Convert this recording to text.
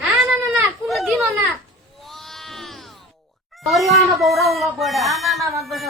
না না না না, কোনো দিনও না। তোরই হয় না বউরা লাগবো এটা। না না না, মাতবর।